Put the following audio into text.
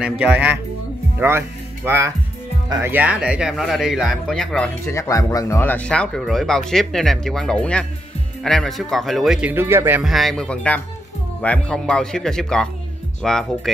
Em chơi ha. Rồi và giá để cho em nó ra đi là em có nhắc rồi, em xin nhắc lại một lần nữa là 6,5 triệu bao ship nếu anh em chịu khoản đủ nhé. Anh em là ship cọt thì lưu ý chuyển trước giúp em 20% và em không bao ship cho ship cọt và phụ kiện.